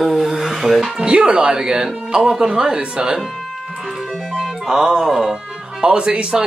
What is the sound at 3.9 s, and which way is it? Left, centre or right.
Music, centre.